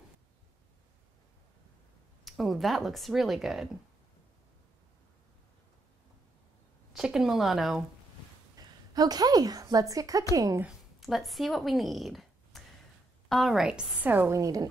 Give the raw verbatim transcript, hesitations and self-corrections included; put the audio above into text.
Oh, that looks really good. Chicken Milano. Okay, let's get cooking. Let's see what we need. All right, so we need an